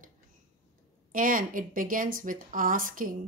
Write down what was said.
And it begins with asking.